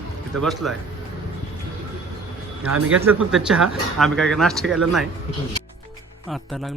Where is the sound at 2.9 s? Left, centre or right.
Centre.